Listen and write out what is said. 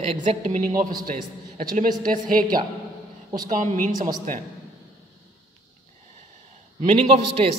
Exact meaning of stress. Actually में stress है क्या, उसका हम मीन समझते हैं। Meaning of stress.